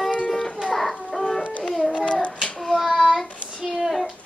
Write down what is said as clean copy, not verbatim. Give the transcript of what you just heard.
What's your